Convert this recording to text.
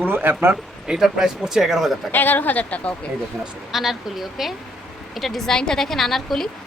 আপনার এটার প্রাইস পড়ছে 11,000 টাকা। 11,000 টাকা, ওকে। এই দেখেন আসলে। আনারকলি, ওকে। এটা ডিজাইনটা দেখেন আনারকলি।